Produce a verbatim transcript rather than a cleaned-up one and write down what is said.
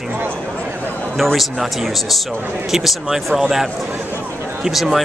No reason not to use this. So keep us in mind for all that. Keep us in mind.